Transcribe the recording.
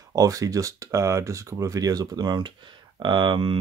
Obviously, just a couple of videos up at the moment.